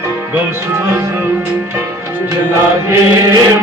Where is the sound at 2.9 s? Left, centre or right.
Right.